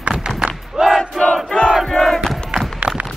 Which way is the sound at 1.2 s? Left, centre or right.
Left.